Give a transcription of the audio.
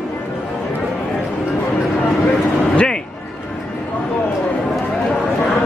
Jane.